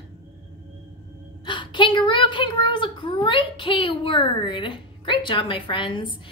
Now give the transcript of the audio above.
Kangaroo, kangaroo is a great K word. Great job, my friends.